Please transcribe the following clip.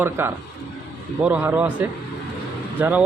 দরকার, বড় হারও আছে। যারা।